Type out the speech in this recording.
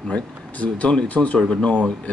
Right? It's its own story, but no.